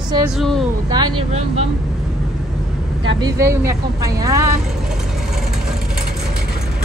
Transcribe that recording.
Vocês o Dining Room, vamos. Gabi veio me acompanhar.